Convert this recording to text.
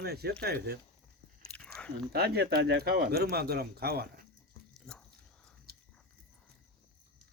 શેકાય છે. અને તાજે તાજા ખાવાના. ગરમા ગરમ ખાવાના.